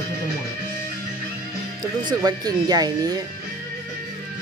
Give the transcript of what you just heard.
จะหมด จะรู้สึกว่ากิ่งใหญ่นี้